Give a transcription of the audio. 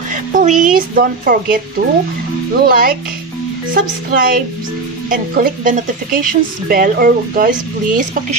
Please don't forget to like, subscribe, and click the notifications bell. Or guys, please,